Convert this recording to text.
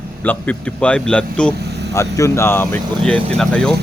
Block 55, Lot 2. At yun, may kuryente na kayo.